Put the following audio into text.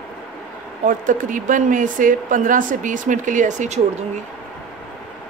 और तकरीबन मैं इसे 15 से 20 मिनट के लिए ऐसे ही छोड़ दूँगी।